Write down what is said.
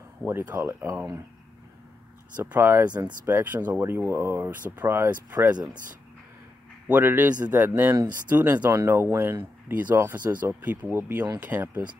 What do you call it? Surprise inspections, or what do you, or surprise presence. What it is is that then students don't know when these officers or people will be on campus.